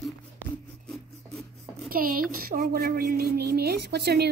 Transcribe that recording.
KH, or whatever your new name is. What's your new